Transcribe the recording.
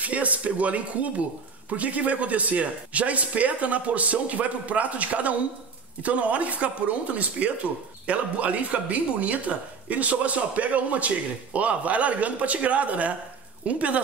Fez, pegou ela em cubo. Porque que vai acontecer? Já espeta na porção que vai pro prato de cada um. Então na hora que ficar pronta no espeto, ela ali fica bem bonita, ele só vai assim, ó, pega uma, tigre. Ó, vai largando pra tigrada, né? Um pedacinho.